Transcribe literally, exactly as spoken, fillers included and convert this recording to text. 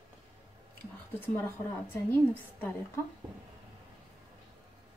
ناخذ تمره أخرى عاوتاني نفس الطريقة.